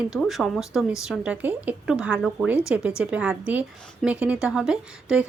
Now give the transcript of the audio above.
কিন্তু সমস্ত মিশ্রণটাকে একটু ভালো করে চেপে চেপে হাত দিয়ে মেখে নিতে হবে। তো।